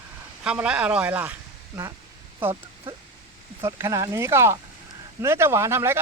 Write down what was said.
ทำอะไรอร่อยล่ะนะสด สดขนาดนี้ก็ เนื้อจะหวานทำอะไรก็